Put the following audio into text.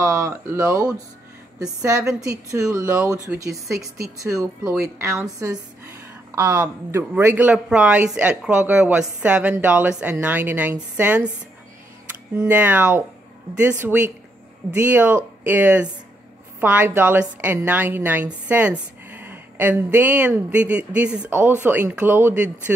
loads, the 72 loads, which is 62 fluid ounces. The regular price at Kroger was $7.99. Now, this week deal is $5.99. And then this is also included to